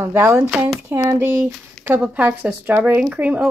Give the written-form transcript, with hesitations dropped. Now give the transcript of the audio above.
Valentine's candy, a couple packs of strawberry and cream.